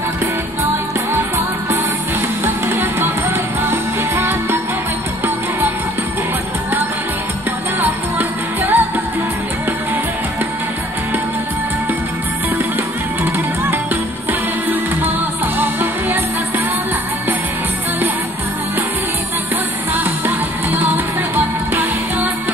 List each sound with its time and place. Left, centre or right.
2.4 s music: right
7.8 s music: right
15.6 s music: right
19.9 s music: right